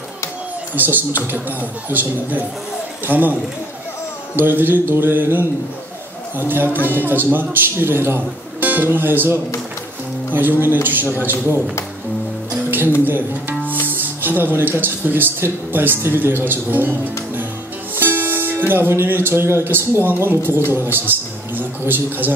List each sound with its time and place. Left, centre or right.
0.7 s a man's voice: right
4.4 s a man's voice: right
13.0 s speech: right
13.8 s music: right
15.0 s a man's voice: right
17.9 s a man's voice: right